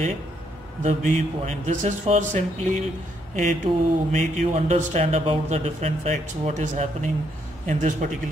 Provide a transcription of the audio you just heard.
The B point. This is for simply to make you understand about the different facts, what is happening in this particular.